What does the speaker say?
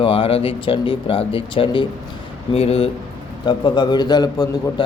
ఆరాధించండి, ప్రార్థించండి. మీరు తప్పక విడుదల పొందుకుంటారు.